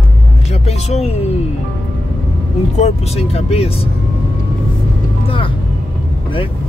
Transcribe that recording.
Já pensou um corpo sem cabeça? Não dá, né?